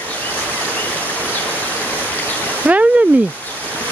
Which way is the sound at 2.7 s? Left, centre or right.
Right.